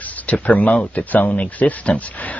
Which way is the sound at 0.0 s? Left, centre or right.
Left.